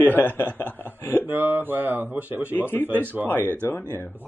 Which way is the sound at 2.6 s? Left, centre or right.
Left.